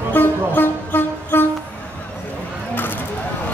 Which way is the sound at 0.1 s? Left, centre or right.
Left.